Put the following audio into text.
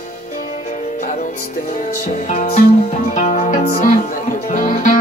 I don't stand a chance. It's something that you're born.